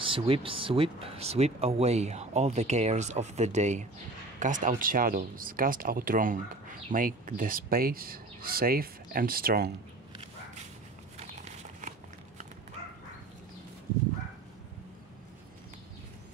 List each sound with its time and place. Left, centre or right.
0.0 s speech: right